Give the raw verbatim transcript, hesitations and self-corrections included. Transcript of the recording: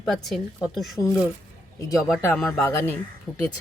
পাচ্ছেন কত সুন্দর এই জবাটা আমার বাগানে ফুটেছে।